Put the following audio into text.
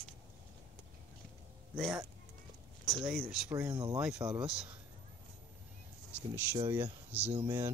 That today they're spraying the life out of us. Just going to show you, zoom in.